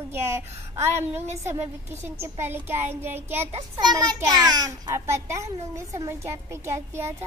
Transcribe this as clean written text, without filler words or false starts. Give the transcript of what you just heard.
गया है। और हम लोग ने समर वेकेशन के पहले क्या एंजॉय किया था? Summer camp. और पता है हम लोग ने समर कैंप पे क्या किया था?